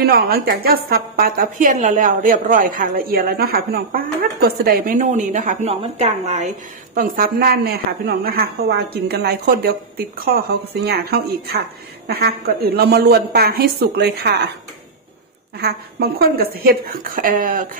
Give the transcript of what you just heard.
พี่น้องหลังจากเจ้าสับปลาตะเพียนแล้วเรียบร้อยค่ะละเอียดแล้วเนาะค่ะพี่น้องป๊าดกดแสดงเมนูนี้นะคะพี่น้องมันกลางหลายต้องสับนานแน่ค่ะพี่น้องนะคะเพราะว่ากินกันหลายคนเดี๋ยวติดข้อเขาก็สิยากเข้าอีกค่ะนะคะก่อนอื่นเรามารวนปลาให้สุกเลยค่ะ นะคะบางคนก็สิเฮ็ด